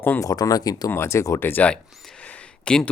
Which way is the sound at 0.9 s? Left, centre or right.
Left.